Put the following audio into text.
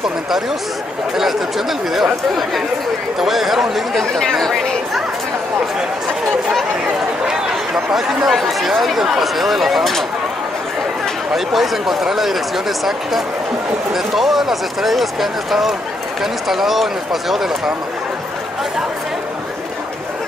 Comentarios en la descripción del video. Te voy a dejar un link de internet. La página oficial del Paseo de la Fama. Ahí puedes encontrar la dirección exacta de todas las estrellas que han instalado en el Paseo de la Fama.